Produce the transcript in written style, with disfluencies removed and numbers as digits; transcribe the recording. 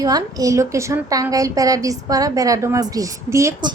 এই location Tangail প্যারাডিসপাড়া বেড়াডোমা bridge দিয়ে।